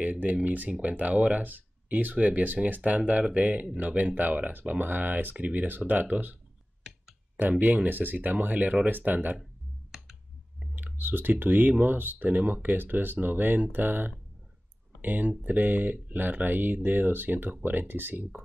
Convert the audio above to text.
Es de 1050 horas y su desviación estándar de 90 horas. Vamos a escribir esos datos. También necesitamos el error estándar. Sustituimos, tenemos que esto es 90 entre la raíz de 245.